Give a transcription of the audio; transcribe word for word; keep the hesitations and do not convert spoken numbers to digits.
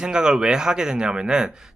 생각을 왜 하게 됐냐면은.